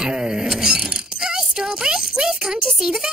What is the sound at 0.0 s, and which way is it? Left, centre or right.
Speech, right.